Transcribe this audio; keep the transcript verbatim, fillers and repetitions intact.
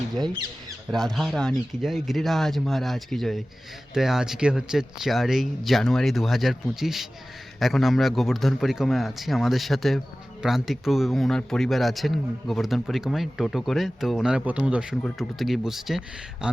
জয়, রাধা রানী কি জয়, গিরিরাজ মহারাজ কি জয়। তো আজকে হচ্ছে চারই জানুয়ারি দু হাজার পঁচিশ। এখন আমরা গোবর্ধন পরিক্রমায় আছি। আমাদের সাথে প্রান্তিক প্রভু এবং ওনার পরিবার আছেন গোবর্ধন পরিক্রমায় টোটো করে। তো ওনারা প্রথম দর্শন করে টোটোতে গিয়ে বসছে।